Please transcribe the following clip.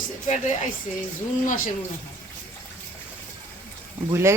পেটে আইছে জুন মাসে মনে হয়। ভুলে।